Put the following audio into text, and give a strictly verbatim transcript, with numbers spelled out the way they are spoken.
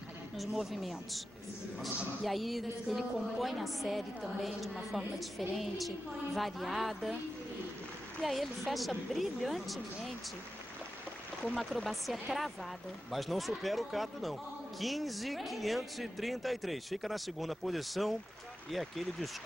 Nos movimentos. E aí ele compõe a série também de uma forma diferente, variada. E aí ele fecha brilhantemente com uma acrobacia cravada. Mas não supera o Kato, não. quinze quinhentos e trinta e três. Fica na segunda posição e aquele discurso.